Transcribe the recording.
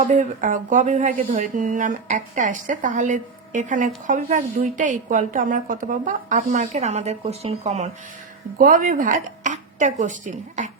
গ বিভাগে ধরে নিলাম একটা আসছে, তাহলে এখানে খ বিভাগ দুইটা ইকুয়াল টু আমরা কত পাবো? 8 মার্কের আমাদের কোশ্চিন কমন। গ বিভাগ একটা কোশ্চিন।